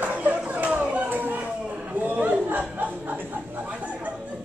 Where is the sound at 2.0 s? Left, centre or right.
Right.